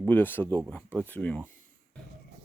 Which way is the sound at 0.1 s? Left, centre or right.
Left.